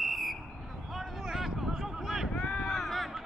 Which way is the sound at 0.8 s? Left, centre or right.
Centre.